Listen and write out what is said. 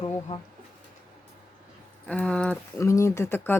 Дорога. Мені йде така.